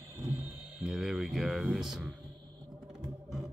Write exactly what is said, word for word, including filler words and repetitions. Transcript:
Yeah, there we go. There's some.